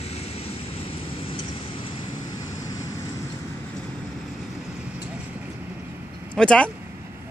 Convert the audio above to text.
What's that?